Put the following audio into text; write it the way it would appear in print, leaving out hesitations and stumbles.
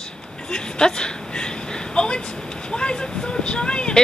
That's. Oh, it's. Why is it so giant?